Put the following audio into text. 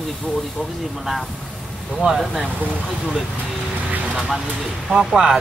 Dịch vụ thì có cái gì mà làm. Đúng rồi. Đất này mà không có khách du lịch thì làm ăn cái gì? Hoa quả.